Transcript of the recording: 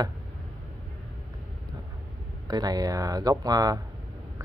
Cây này gốc.